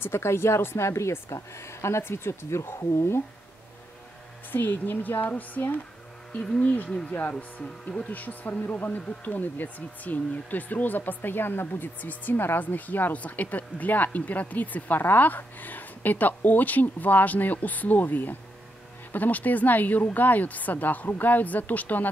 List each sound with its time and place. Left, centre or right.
0.0 s speech: left
4.5 s a woman's voice: left
7.3 s speech: left
8.1 s a woman's voice: left